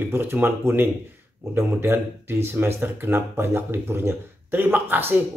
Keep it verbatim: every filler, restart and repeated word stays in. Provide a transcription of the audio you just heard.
Libur cuman kuning. Mudah-mudahan di semester genap banyak liburnya. Terima kasih.